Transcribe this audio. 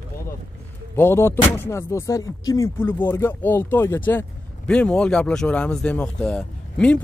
Bag'dodning mashinasi do'stlar, 2000 puli borga 6 oygacha bemalol gaplashaveramiz demoqda. 1000.